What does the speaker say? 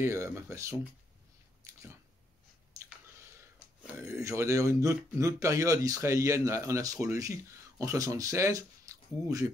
À ma façon. J'aurais d'ailleurs une autre période israélienne en astrologie en 76, où j'ai